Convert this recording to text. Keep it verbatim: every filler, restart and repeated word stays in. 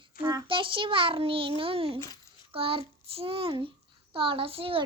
മുത്തശ്ശി പറഞ്ഞിരുന്നു കുറച്ച് തുളസി.